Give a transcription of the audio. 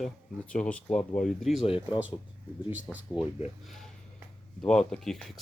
Для цього скла два відріза, якраз от відріз на скло йде. Два таких.